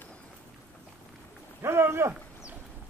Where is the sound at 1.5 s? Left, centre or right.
Right.